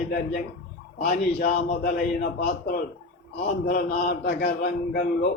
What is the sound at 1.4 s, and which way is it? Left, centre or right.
Speech, left.